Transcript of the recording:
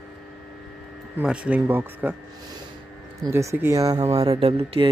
Marshalling box का। जैसे कि यहाँ हमारा WTI।